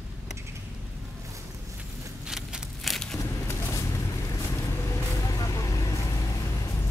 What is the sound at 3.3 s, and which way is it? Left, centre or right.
Horse, left.